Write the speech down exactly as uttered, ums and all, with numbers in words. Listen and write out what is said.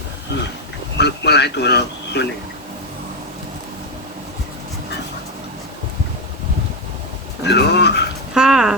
อืมบ่บ่หลายตัวหรอกมันนี่ ฮัลโหล ค่ะ